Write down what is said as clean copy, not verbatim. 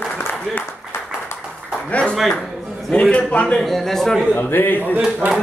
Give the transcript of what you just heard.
Next. AK Pandey. Awadhesh.